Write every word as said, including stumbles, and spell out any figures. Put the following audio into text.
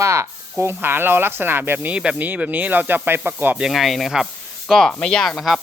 ว่าโครงผานเราลักษณะแบบนี้แบบนี้แบบนี้เราจะไปประกอบยังไงนะครับ ก็ไม่ยากนะครับ